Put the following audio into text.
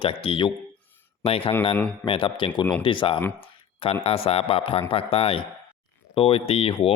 จากกี่ยุค ในครั้งนั้นแม่ทัพเจียงกุนองค์ที่3ขันอาสาปราบทางภาคใต้ โดยตีหัว